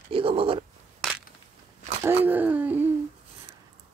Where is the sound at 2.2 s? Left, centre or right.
Centre.